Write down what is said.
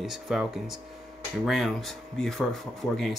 Falcons, and Rams be a four-game.